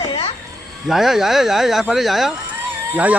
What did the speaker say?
踩啊踩啊踩啊踩，快啲踩啊！踩。